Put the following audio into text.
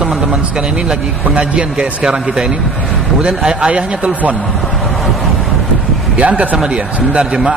Teman-teman sekalian ini lagi pengajian kayak sekarang kita ini. Kemudian ayahnya telepon. Diangkat sama dia. Sebentar jemaah.